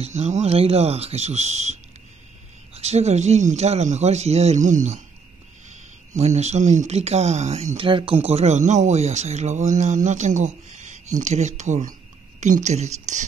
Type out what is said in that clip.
No, vamos a ir a Jesús. Acceso gratuito ilimitado a las mejores ideas del mundo. Bueno, eso me implica entrar con correo. No voy a hacerlo. Bueno, no tengo interés por Pinterest.